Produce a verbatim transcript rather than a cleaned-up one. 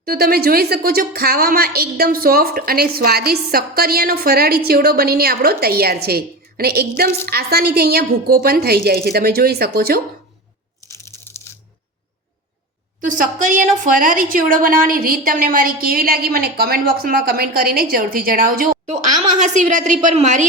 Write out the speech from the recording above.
તો તમે જોઈ શકો છો, ખાવામાં એકદમ સોફ્ટ અને સ્વાદિષ્ટ સક્કરિયાનો ફરાળી ચેવડો બનીને આપણો તૈયાર છે અને એકદમ આસાનીથી અહીંયા ભૂકો પણ થઈ જાય છે, તમે જોઈ શકો છો. તો સક્કરિયાનો ફરારી ચેવડો બનાવવાની રીત તમને મારી કેવી લાગી, મને કમેન્ટ બોક્સમાં કમેન્ટ કરીને જરૂરથી જણાવજો. તો આ મહાશિવરાત્રિ પર મારી